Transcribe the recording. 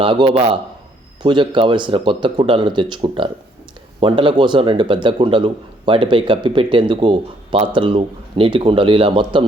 నాగోబా పూజకు కావలసిన కొత్త కుండలను తెచ్చుకుంటారు. వంటల కోసం 2 పెద్ద కుండలు, వాటిపై కప్పిపెట్టేందుకు పాత్రలు, నీటి కుండలు, ఇలా మొత్తం.